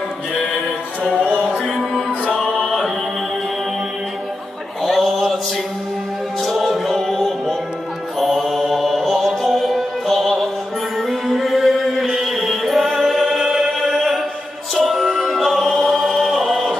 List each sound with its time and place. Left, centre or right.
1.1 s music: right
1.6 s music: centre
4.8 s a sound: centre
6.4 s music: centre